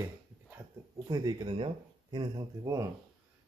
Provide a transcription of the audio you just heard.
이렇게 다 오픈이 되어 있거든요. 되는 상태고.